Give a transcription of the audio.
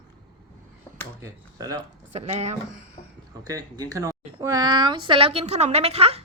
โอเคเสร็จแล้ว เสร็จแล้ว โอเค กินขนม ว้าว เสร็จแล้วกินขนมได้ไหมคะ?